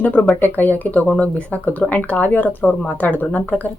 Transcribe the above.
ಇನ್ನೊಬ್ರು ಬಟ್ಟೆ ಕೈ ಹಾಕಿ ತೊಗೊಂಡೋಗಿ ಬಿಸಾಕಿದ್ರು. ಆ್ಯಂಡ್ ಕಾವ್ಯ ಅವ್ರ ಹತ್ರ ಅವ್ರು ಮಾತಾಡಿದ್ರು. ನನ್ನ ಪ್ರಕಾರ.